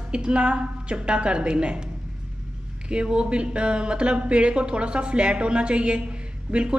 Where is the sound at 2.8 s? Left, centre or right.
Right.